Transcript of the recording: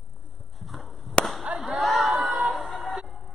Atta girl.